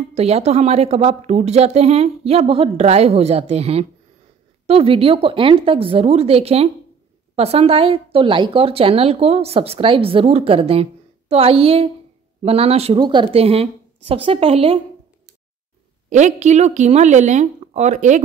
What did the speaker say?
तो या तो हमारे कबाब टूट जाते हैं या बहुत ड्राई हो जाते हैं। तो वीडियो को एंड तक ज़रूर देखें, पसंद आए तो लाइक और चैनल को सब्सक्राइब ज़रूर कर दें। तो आइए बनाना शुरू करते हैं। सबसे पहले 1 किलो कीमा ले लें और एक